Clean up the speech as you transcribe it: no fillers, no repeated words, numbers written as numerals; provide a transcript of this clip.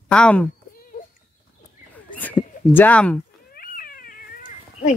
আম, জাম।